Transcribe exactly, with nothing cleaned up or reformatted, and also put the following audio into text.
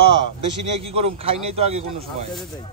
বেশি নিয়ে কি করুম, খাই নাই তো আগে কোনো সময়।